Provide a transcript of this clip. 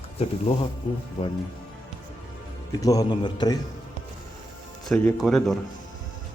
Це підлога у ванні. Підлога номер 3. Це є коридор.